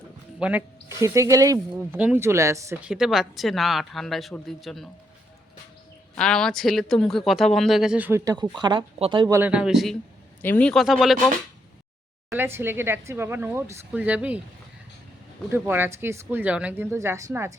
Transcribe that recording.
মানে খেতে গেলেই বমি চলে আসছে, খেতে পাচ্ছে না ঠান্ডায় সর্দির জন্য। আর আমার ছেলের তো মুখে কথা বন্ধ হয়ে গেছে, শরীরটা খুব খারাপ, কথাই বলে না বেশি, এমনিই কথা বলে কম। বেলায় ছেলেকে ডাকছি, বাবা নোট স্কুল যাবি, উঠে পড়, আজকে স্কুল যা, অনেকদিন তো যাস না, আজকে।